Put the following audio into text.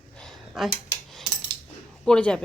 আয়, পড়ে যাবে।